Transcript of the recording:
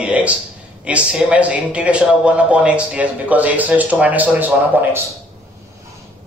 Dx is same as integration of 1 upon x dx, because x raised to minus 1 is 1 upon x.